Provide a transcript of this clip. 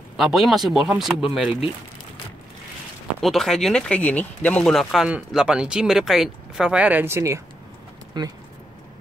Lampunya masih bolham sih, belum LED. Untuk head unit kayak gini, dia menggunakan 8 inci, mirip kayak Vellfire ya di sini ya. Ini.